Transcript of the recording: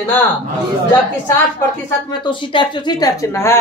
ना, जबकि 60% में तो उसी टाइप से ना है।